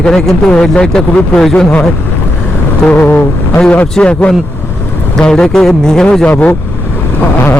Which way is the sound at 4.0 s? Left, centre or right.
Left.